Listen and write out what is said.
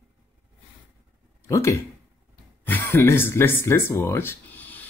Okay. Let's watch.